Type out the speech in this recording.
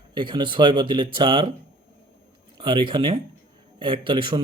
এখানে 6 বাদ দিলে 4, আর এখানে 1, তাহলে 0।